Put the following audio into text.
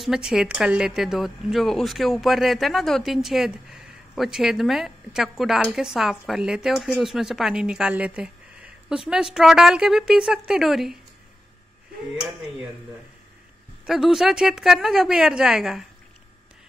उसमें छेद कर लेते दो, जो उसके ऊपर रहते ना दो तीन छेद, वो छेद में चक्कू डाल के साफ कर लेते और फिर उसमें से पानी निकाल लेते। उसमें स्ट्रॉ डाल के भी पी सकते डोरी। एयर नहीं है अंदर। तो दूसरा छेद करना जब एयर जाएगा।